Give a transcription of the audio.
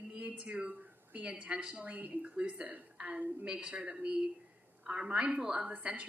Need to be intentionally inclusive and make sure that we are mindful of the century.